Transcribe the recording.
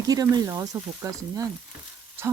기름을 넣어서 볶아주면.